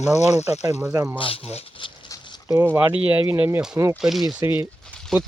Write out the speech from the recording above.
99% મજામાં જ હોય. તો વાડીએ આવીને અમે શું કરવી છે?